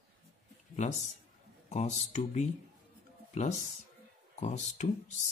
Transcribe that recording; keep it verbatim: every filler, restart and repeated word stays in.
plus cos two B plus cos two.